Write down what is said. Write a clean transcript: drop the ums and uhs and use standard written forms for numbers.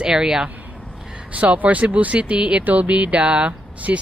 Area. So for Cebu City, it will be the